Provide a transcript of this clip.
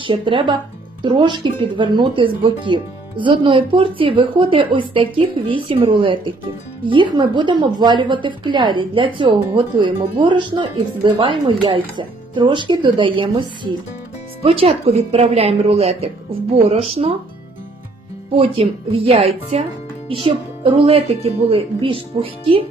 Ще треба трошки підвернути з боків. З одної порції виходить ось таких 8 рулетиків. Їх ми будемо обвалювати в клярі. Для цього готуємо борошно і взбиваємо яйця. Трошки додаємо сіль. Спочатку відправляємо рулетик в борошно, потім в яйця. І щоб рулетики були більш пухкі,